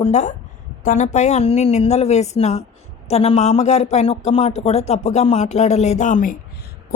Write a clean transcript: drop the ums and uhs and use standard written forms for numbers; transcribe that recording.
తనపై అన్ని నిందలు వేసినా తన మామగారి పైన ఒక్క మాట కూడా తప్పుగా మాట్లాడలేదు ఆమె.